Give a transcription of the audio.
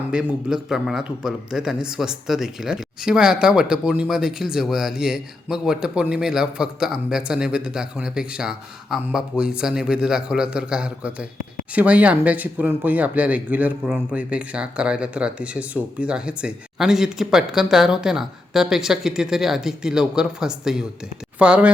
आंबे मुबलक प्रमाणात उपलब्ध आहेत आणि स्वस्त देखील आहेत. शिवाय आता वटपौर्णिमा देखील जवळ आली आहे. मग वटपौर्णिमेला फक्त आंब्याचा नैवेद्य दाखवण्यापेक्षा आंबा पोळीचा नैवेद्य दाखवला तर काय हरकत आहे. शिवाय ही आंब्याची पुरणपोळी आपल्या रेग्युलर पुरणपोळीपेक्षा करायला तर अतिशय सोपी आहेच आहे आणि जितकी पटकन तयार होते ना, त्यापेक्षा कितीतरी अधिक ती लवकर फस्तही होते. फार वेळ.